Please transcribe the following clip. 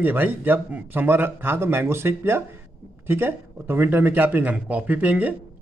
भाई, जब समर था तो मैंगो शेक पिया, ठीक है, तो विंटर में क्या पियेंगे हम? कॉफ़ी पियेंगे।